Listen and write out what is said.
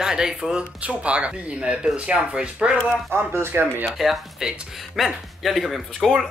Jeg har i dag fået to pakker. Lige en bedre skærm for Acer Predator og en bedre skærm mere. Perfekt. Men jeg er lige kommet hjem fra skole.